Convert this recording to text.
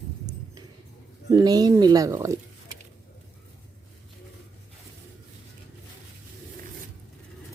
நெய் மிளகாய்.